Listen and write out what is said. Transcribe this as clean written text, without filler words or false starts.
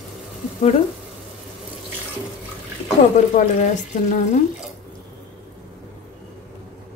ఇప్పుడు కొబ్బరి పాలు వేస్తున్నాను.